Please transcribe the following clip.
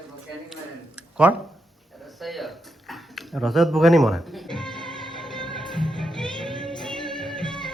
કોણ? રસોઈ ભૂખા નહીં મરે.